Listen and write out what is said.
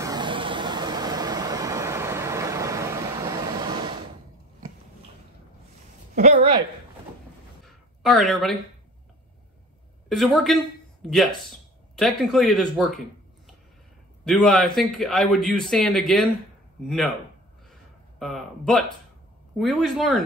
All right. All right, everybody. Is it working? Yes. Technically, it is working. Do I think I would use sand again? No. But we always learn.